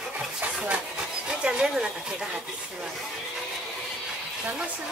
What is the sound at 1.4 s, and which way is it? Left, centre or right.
Speech, centre.